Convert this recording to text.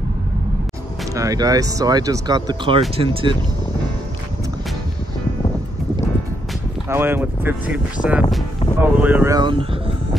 Alright guys, so I just got the car tinted. I went with 15% all the way around.